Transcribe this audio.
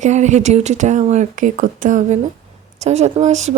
আর এই ডিউটিটা আমাকে করতে হবে না। 6-7 মাস।